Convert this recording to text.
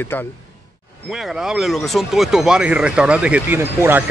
¿Qué tal? Muy agradable lo que son todos estos bares y restaurantes que tienen por acá.